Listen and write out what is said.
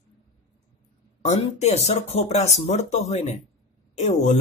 અંતે સરખો પ્રાસ મળતો હોય ને એવો.